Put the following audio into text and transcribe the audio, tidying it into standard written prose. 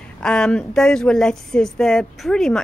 Those were lettuces. They're pretty much